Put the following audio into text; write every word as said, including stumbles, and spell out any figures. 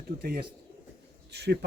Tutaj jest trzy.